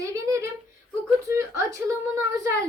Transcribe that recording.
Sevinirim. Bu kutuyu açılımına özel.